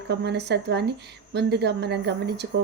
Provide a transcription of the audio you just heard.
మనస్తత్వాన్ని ముందుగా మనం గమనించుకో.